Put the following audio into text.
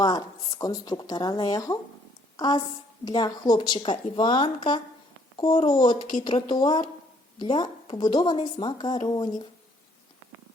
З конструктора Лего, а для хлопчика Іванка короткий тротуар, побудований з макаронів.